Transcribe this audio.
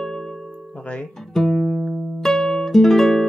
Okay?